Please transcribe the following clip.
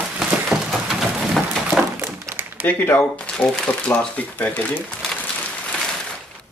Take it out of the plastic packaging.